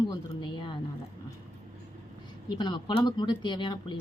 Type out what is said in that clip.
வந்துடும் இல்லையா, அதனால் இப்போ நம்ம குழம்புக்கு மட்டும் தேவையான புளி.